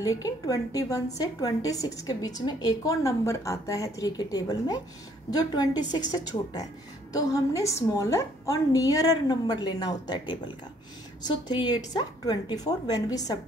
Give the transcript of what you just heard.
लेकिन 21 से 26 के बीच में एक और नंबर आता है 3 के टेबल में जो 26 से छोटा है, तो हमने स्मॉलर और नियरर नंबर लेना होता है टेबल का। सो 3 8 24 when we.